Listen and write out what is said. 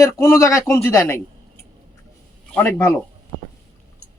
কোনো জায়গায় কমতি দেয় নাই, অনেক ভালো।